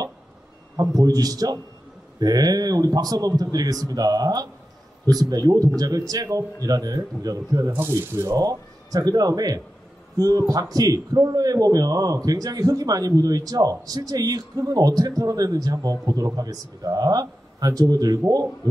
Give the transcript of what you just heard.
한번 보여주시죠. 네, 우리 박수 한번 부탁드리겠습니다. 좋습니다. 이 동작을 jack up이라는 동작으로 표현을 하고 있고요. 자, 그 다음에 그 바퀴, crawler에 보면 굉장히 흙이 많이 묻어있죠? 실제 이 흙은 어떻게 털어내는지 한번 보도록 하겠습니다. 한쪽을 들고.